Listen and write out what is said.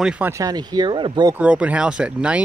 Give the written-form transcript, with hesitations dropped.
Tony Fontana here at a broker open house at 9.